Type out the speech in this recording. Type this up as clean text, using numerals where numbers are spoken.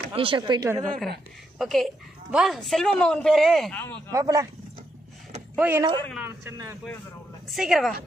ஈஷாக்கு போயிட்டு வந்து பார்க்குறேன். ஓகே வா செல்வம்மா, உன் பேர்? வாப்பலா. ஓ என்ன சீக்கிரம் வா.